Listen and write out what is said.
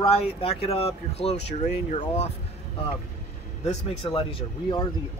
Right, back it up, you're close, you're in, you're off. This makes it a lot easier. We are the